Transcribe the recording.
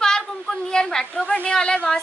Park उनको near metro पड़ने वाला है, वहाँ।